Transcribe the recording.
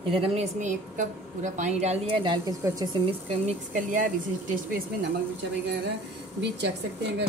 इधर हमने इसमें 1 कप पूरा पानी डाल दिया है। डाल के इसको अच्छे से मिक्स कर लिया है। अब इसी टेस्ट पे इसमें नमक मिर्चा वगैरह भी चख सकते हैं अगर।